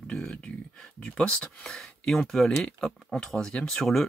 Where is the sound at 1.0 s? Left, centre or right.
Left.